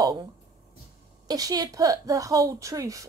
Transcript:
If she had put the whole truth